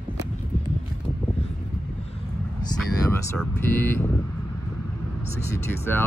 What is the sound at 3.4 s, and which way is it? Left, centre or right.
Speech, centre.